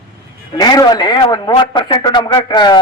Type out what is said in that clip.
ನೀರು ಅಲ್ಲಿ ಒಂದ್ 30% ನಮ್ಗೆ.